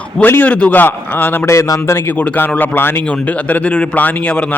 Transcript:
വലിയൊരു തുക നമ്മുടെ നന്ദനയ്ക്ക് കൊടുക്കാനുള്ള പ്ലാനിംഗ് ഉണ്ട്. അത്തരത്തിലൊരു പ്ലാനിങ് അവർ